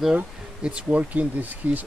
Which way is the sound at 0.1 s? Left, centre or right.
Right.